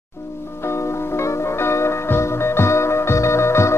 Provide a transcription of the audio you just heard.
(no speech)